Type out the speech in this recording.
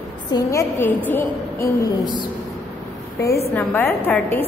Senior KG English, page number 30.